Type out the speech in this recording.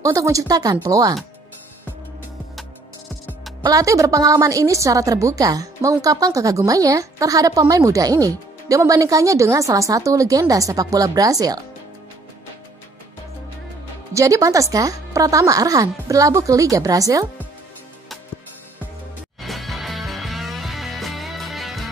untuk menciptakan peluang. Pelatih berpengalaman ini secara terbuka mengungkapkan kekagumannya terhadap pemain muda ini dan membandingkannya dengan salah satu legenda sepak bola Brasil. Jadi pantaskah Pratama Arhan berlabuh ke Liga Brasil?